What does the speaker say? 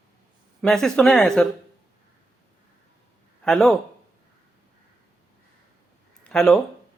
Message तो नहीं आया sir. Hello, hello.